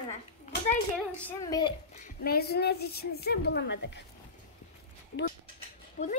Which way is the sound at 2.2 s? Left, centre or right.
Left.